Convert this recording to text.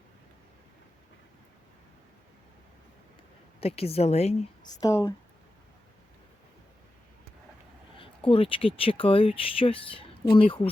Такі зелені стали. Курочки чекають щось. У них